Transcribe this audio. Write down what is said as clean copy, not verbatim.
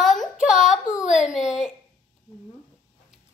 Top limit.